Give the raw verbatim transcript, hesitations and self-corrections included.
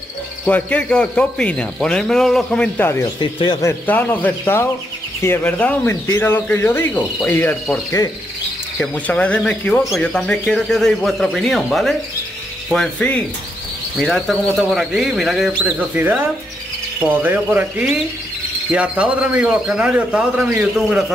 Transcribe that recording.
Cualquier cosa, ¿qué opina? Ponérmelo en los comentarios, si estoy acertado o no acertado, si es verdad o mentira lo que yo digo, y el por qué. Que muchas veces me equivoco, yo también quiero que deis vuestra opinión, ¿vale? Pues en fin, mira esto cómo está por aquí, mira qué preciosidad. Podeo por aquí. Y hasta otra, amigos los canarios, hasta otra, mi YouTube, gracias.